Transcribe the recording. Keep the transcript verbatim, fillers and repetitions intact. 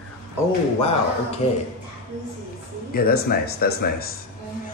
Oh, wow, okay. Yeah, that's nice, that's nice.